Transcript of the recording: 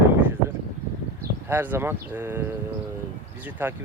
Görmüşüzdür. Her zaman bizi takip